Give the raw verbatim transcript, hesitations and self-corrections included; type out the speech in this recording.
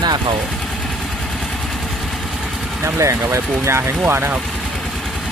หน้าเขา น้ำแรงกับไว้ปลูกยาให้งัวนะครับ